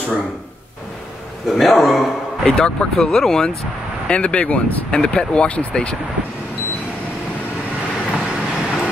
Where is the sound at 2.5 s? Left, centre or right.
Centre.